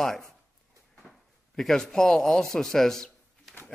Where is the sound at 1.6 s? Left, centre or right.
Centre.